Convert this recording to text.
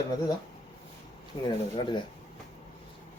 വരുന്നത് ഇതാ ഇങ്ങനെയാണ് വരുന്നത്, കണ്ടില്ലേ?